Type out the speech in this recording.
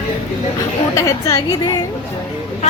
ಊಟ ಹೆಚ್ಚಾಗಿದೆ.